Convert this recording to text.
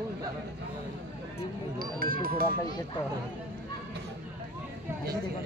उसको थोड़ा सा।